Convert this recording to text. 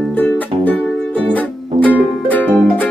(no speech)